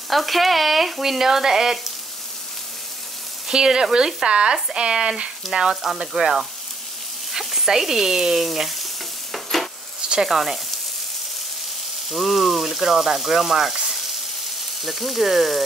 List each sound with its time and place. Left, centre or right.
0.1 s frying: centre
3.4 s speech: centre
8.5 s frying: centre
9.3 s stir: centre
10.2 s frying: centre
12.1 s frying: centre
14.8 s frying: centre